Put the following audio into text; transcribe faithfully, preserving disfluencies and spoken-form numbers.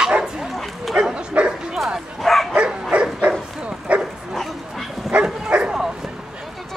Оно ж не успевали. Все.